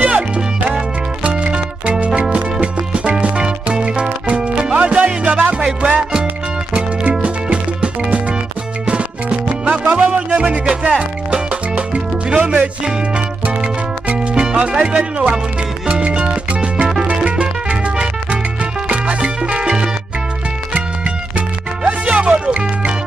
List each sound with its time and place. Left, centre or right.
0.0 s music: right
9.9 s music: right
21.4 s music: right